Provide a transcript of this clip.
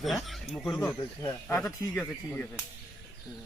হ্যাঁ? মুখত নিয়ে যাইস, হ্যাঁ। আচ্ছা, ঠিক আছে, ঠিক আছে।